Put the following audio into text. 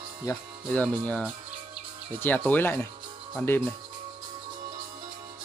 Yeah. Bây giờ mình sẽ che tối lại này, ban đêm này.